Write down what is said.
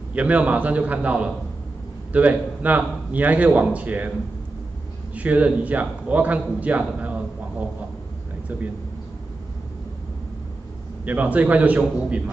有没有马上就看到了？对不对？那你还可以往前确认一下，我要看骨架的，还有往后哈，来这边有没有？这一块就胸骨柄嘛。